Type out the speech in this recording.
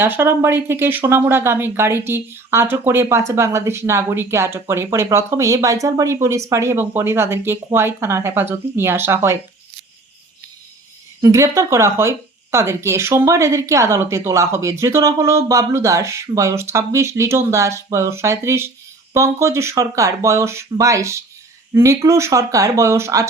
আশারামবাড়ি থেকে সোনামুড়াগামী গাড়িটি আটক করে 5 বাংলাদেশি নাগরিককে আটক করে। পরে প্রথমে বাইজালবাড়ি পুলিশ ফাঁড়ি এবং পরে তাদেরকে খোয়াই থানার হেফাজতে নিয়ে আসা হয়। গ্রেপ্তার করা হয় তাদেরকে। সোমবার এদেরকে আদালতে তোলা হবে। ধৃতরা হলো বাবলু দাস বয়স 26, লিটন দাস বয়স 37, পঙ্কজ সরকার বয়স 22, নিকলু সরকার বয়স